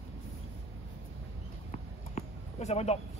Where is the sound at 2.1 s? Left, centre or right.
Left.